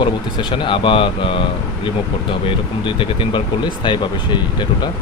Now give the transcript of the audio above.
পরবর্তী সেশনে আবার রিমুভ করতে হবে। এরকম 2 থেকে 3 বার করলে স্থায়ীভাবে সেই ট্যাটুটা।